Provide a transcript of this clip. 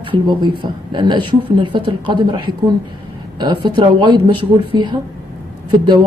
في الوظيفة، لأن أشوف أن الفترة القادمة راح يكون فترة وايد مشغول فيها في الدوام.